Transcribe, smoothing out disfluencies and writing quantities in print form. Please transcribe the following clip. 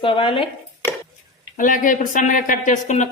అలాగే ఇప్పుడు సన్నగా కట్ చేసుకున్న.